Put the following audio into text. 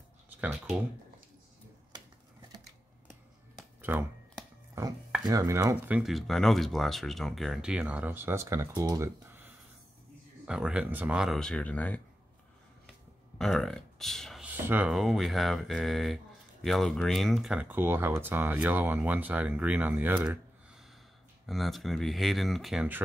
It's kind of cool. So, I don't, yeah, I mean, I don't think these, I know these blasters don't guarantee an auto, so that's kind of cool that we're hitting some autos here tonight. All right, so we have a yellow-green, kind of cool how it's on yellow on one side and green on the other. And that's going to be Hayden Cantrelle.